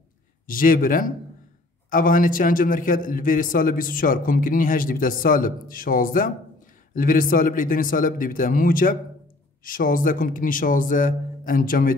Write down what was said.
Jê birin. Ev hanê çi encam derket؟ Li vêrê salib 24 komkirinî 8 dibîte salib 16. Li vêrê salib lêdanî salib dibîte muceb 16 komkirinî 16 encamê.